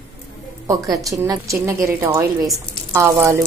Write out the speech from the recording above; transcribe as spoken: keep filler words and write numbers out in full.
ఒక చిన్న చిన్న గెరిట ఆయిల్ వేసుకు ఆవాలు.